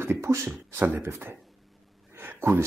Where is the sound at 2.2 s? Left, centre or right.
Right.